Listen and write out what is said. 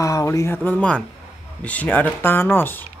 Wow, lihat teman-teman. Di sini ada Thanos.